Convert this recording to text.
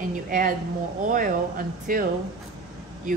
And you add more oil until you